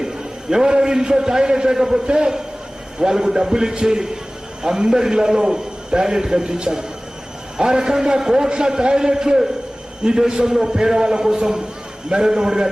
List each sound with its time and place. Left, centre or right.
0.5 s a man's voice: right